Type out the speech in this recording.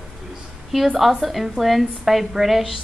He was also influenced by British